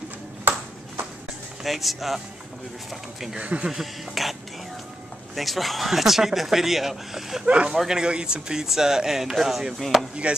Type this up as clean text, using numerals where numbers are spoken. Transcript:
Thanks. Move your fucking finger. God damn. Thanks for watching the video. We're gonna go eat some pizza and courtesy of me. You guys.